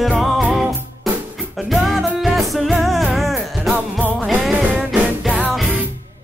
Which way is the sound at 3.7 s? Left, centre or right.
Right.